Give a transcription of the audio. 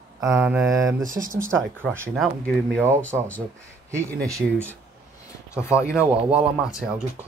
And the system started crashing out and giving me all sorts of heating issues. So I thought, you know what, while I'm at it, I'll just